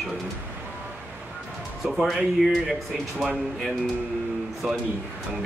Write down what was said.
So for a year, X-H1 and Sony ang